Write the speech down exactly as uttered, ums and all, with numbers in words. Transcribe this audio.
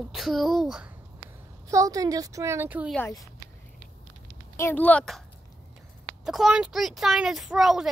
Two. Sultan just ran into the ice. And look, the Corn Street sign is frozen.